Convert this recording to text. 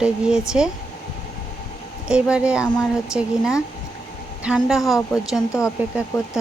গিয়েছে। এবারে আমার হচ্ছে কিনা ঠান্ডা হওয়া পর্যন্ত অপেক্ষা করতে।